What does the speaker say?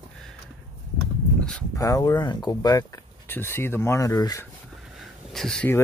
Some power and go back to see the monitors to see if